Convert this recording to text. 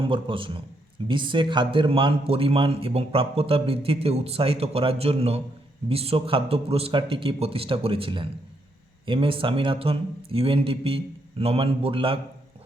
নম্বর প্রশ্ন, বিশ্বে খাদ্যের মান, পরিমাণ এবং প্রাপ্যতা বৃদ্ধিতে উৎসাহিত করার জন্য বিশ্ব খাদ্য পুরস্কারটি কে প্রতিষ্ঠা করেছিলেন? MS Swaminathan, UNDP, Norman Borlaug,